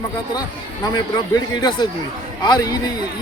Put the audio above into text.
ಮುಖಾಂತರ ನಮ್ಮ ಬೇಡಿಕೆ ಈಡೇರಿಸ್ತಾ ಇದ್ವಿ. ಆದ್ರೆ ಈ.